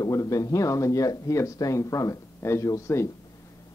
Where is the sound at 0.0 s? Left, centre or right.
Left.